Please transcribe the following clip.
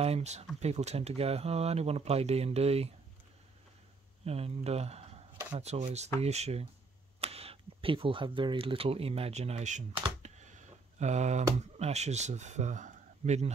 Games, and people tend to go, oh, I only want to play D&D, and that's always the issue. People have very little imagination. Ashes of Middenheim.